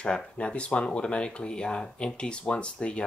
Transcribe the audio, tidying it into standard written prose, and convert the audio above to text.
Trap. Now this one automatically empties once the